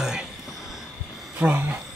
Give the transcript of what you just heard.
From.